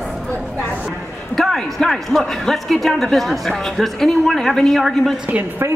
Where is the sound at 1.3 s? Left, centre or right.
Centre.